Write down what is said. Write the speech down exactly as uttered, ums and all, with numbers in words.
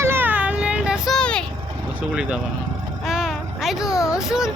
ಅಲ್ಲೆರಡು ಹಸು ಅವೆ. ಹಸುಗಳಿದಾವ. ಹಾಂ, ಇದು ಹಸು.